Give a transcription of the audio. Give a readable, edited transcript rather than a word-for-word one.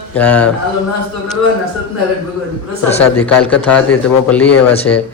હા. હાલો નાસ્તો કરવાના, સત્યનારાયણ ભગવાન પ્રસાદ. પ્રસાદી કાલ કથા હતી તેમાં પણ લઈ આવ્યા છે.